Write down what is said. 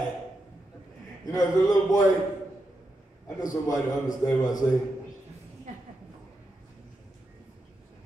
You know, as a little boy, I know somebody understand what I say.